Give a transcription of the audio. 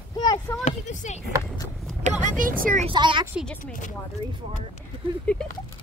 Guys, someone keep this safe. No, I'm being serious. I actually just made a watery fart.